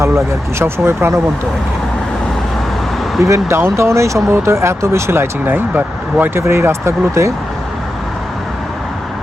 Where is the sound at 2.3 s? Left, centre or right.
Centre.